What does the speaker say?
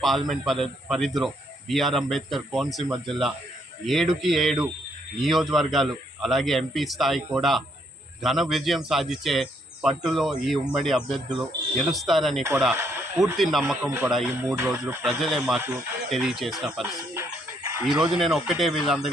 Parliament పరిధిలో BR Ambedkar Konaseema జిల్లా 7కి 7 నియోజకవర్గాలు, అలాగే ఎంపీ స్థాయి కూడా ఘన విజయం సాధించే పట్టులో ఈ ఉమ్మడి అభ్యర్థులు గెలుస్తారని కూడా పూర్తి నమ్మకం కూడా ఈ 3 రోజులు ప్రజలే మాకు తెలియచేసిన పరిస్థితి. ఈరోజు నేను ఒక్కటే వీళ్ళందరికీ.